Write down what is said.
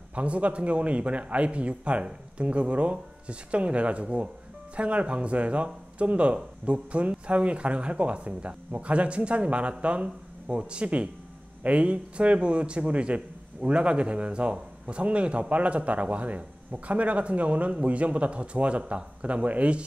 방수 같은 경우는 이번에 IP68 등급으로 측정이 돼가지고 생활 방수에서 좀 더 높은 사용이 가능할 것 같습니다. 뭐 가장 칭찬이 많았던 뭐 칩이 A12 칩으로 이제 올라가게 되면서 뭐 성능이 더 빨라졌다라고 하네요. 뭐 카메라 같은 경우는 뭐 이전보다 더 좋아졌다. 그 다음 뭐